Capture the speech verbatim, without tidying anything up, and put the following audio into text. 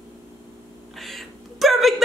Perfect.